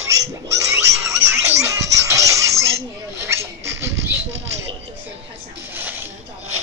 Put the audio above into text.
然后呢，男嘉宾也有一个点说到我，就是他想着能找到。